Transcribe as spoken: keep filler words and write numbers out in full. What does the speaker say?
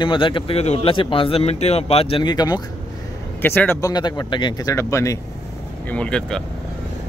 Mother कब तक होटला से पाँच दस मिनट में पाँच जन की कमुक कचरा डब्बा तक पट्टा गया, कचरा डब्बा नहीं ये मुल्कत का।